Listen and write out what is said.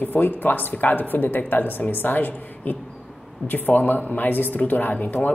Que foi classificado, que foi detectado nessa mensagem e de forma mais estruturada. Então,